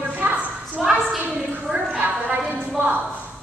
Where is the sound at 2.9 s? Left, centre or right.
Right.